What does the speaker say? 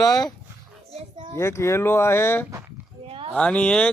आहे, एक येलो आहे आणि एक.